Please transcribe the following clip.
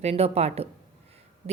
రెండో పార్ట్.